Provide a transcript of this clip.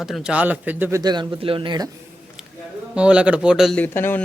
మాత్రం చాలా పెద్ద పెద్ద గణపతులు ఉన్నాయి ఇక్కడ. మా వాళ్ళు అక్కడ ఫోటోలు దిగుతూనే ఉన్నారు.